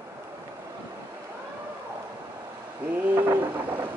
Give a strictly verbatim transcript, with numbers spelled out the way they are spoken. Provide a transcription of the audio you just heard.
おお。